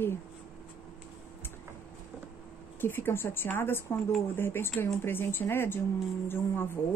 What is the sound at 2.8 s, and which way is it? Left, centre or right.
Speech, left.